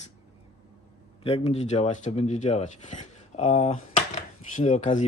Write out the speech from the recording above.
Jak będzie działać, to będzie działać. A przy okazji.